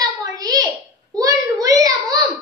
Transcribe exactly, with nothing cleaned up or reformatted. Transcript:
மொழி உன் உள்ளமும்.